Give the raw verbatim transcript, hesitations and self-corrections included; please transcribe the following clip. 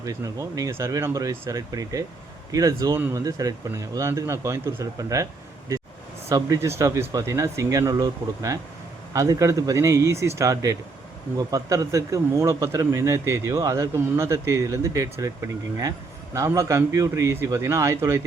ஆஃபீஸ்னு இருக்கும். நீங்கள் survey number wise select பண்ணிவிட்டு கீழே ஜோன் வந்து செலக்ட் பண்ணுங்கள். உதாரணத்துக்கு நான் கோயம்புத்தூர் செலக்ட் பண்ணுறேன். Sub register office பார்த்தீங்கன்னா சிங்கநல்லூர் கொடுக்குறேன். அதுக்கடுத்து பார்த்தீங்கன்னா easy start date. உங்கள் பத்திரத்துக்கு மூலப்பத்திரம் என்ன தேதியோ அதற்கு முன்னத்த தேதியிலேருந்து டேட் செலக்ட் பண்ணிக்கோங்க. நார்மலாக கம்ப்யூட்டர் ஈசி பார்த்தீங்கன்னா ஆயிரத்தி தொள்ளாயிரத்தி.